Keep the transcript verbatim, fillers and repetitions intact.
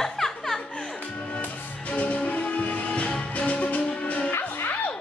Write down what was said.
Ow, ow!